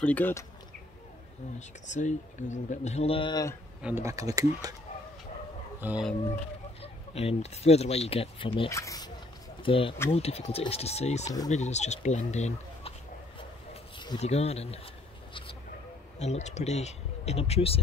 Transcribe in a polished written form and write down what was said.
Pretty good. As you can see, it goes all the way up the hill there, and the back of the coop. And the further away you get from it, the more difficult it is to see, so it really does just blend in with your garden and looks pretty inobtrusive.